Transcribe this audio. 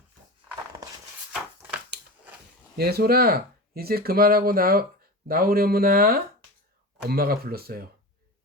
예솔아, 이제 그만하고 나오려무나? 엄마가 불렀어요.